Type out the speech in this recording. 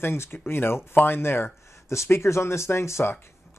Everything's, you know, fine there. The speakers on this thing suck.